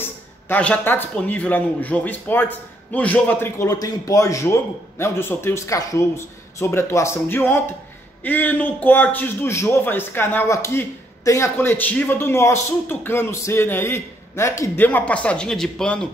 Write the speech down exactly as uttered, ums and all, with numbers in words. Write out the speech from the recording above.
Tá, já tá disponível lá no Jova Esportes. No Jova Tricolor tem um pós-jogo, né, onde eu soltei os cachorros sobre a atuação de ontem. E no Cortes do Jova, esse canal aqui, tem a coletiva do nosso Tucano Ceni aí, né, que deu uma passadinha de pano.